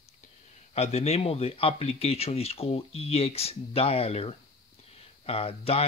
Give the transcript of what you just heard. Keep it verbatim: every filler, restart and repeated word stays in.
Uh, the name of the application is called E X Dialer. Uh,